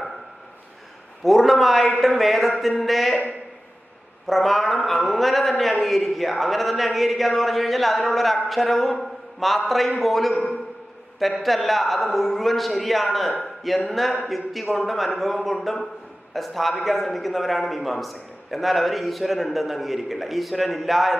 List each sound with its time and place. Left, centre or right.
1.2 s a man's voice: centre
4.3 s a man's voice: centre